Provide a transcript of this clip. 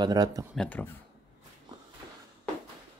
Квадратных метров.